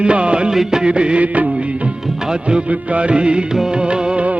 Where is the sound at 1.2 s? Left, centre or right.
Right.